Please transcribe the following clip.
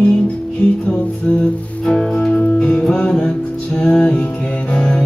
一つ言わなくちゃいけない。